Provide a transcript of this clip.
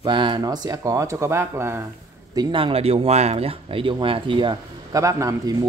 Và nó sẽ có cho các bác là tính năng là điều hòa nhá. Đấy, điều hòa thì các bác nằm thì mùa.